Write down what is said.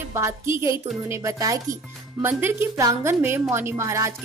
बात की गई तो उन्होंने बताया कि मंदिर के प्रांगण में मौनी महाराज।